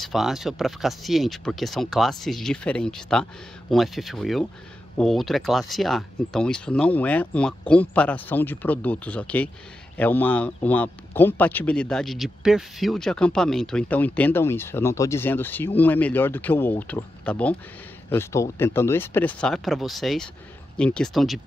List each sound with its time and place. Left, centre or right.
0.0 s speech: centre